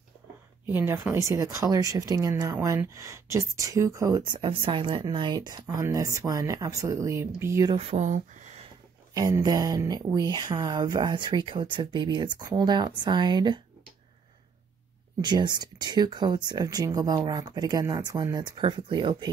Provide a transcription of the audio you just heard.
You can definitely see the color shifting in that one. Just two coats of Silent Night on this one. Absolutely beautiful. And then we have three coats of Baby It's Cold Outside. Just two coats of Jingle Bell Rock. But again, that's one that's perfectly opaque.